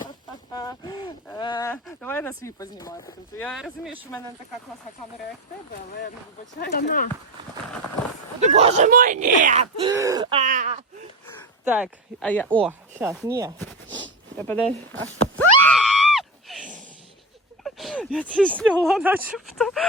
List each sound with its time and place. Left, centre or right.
0.5 s a sound: centre
3.3 s speech: centre
6.6 s speech: left
8.4 s speech: right
9.8 s speech: centre
10.4 s speech: right
11.6 s speech: centre
12.2 s speech: centre
12.6 s speech: centre
14.3 s speech: centre
15.1 s a sound: centre
17.6 s speech: centre